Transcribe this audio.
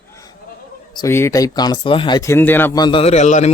So ಈ type ಕಾಣಿಸ್ತದ. ಆಯ್ತು, ಹಿಂದೆ ಏನಪ್ಪ ಅಂತಂದ್ರೆ ಎಲ್ಲ ನಿಮ್ಗೆ.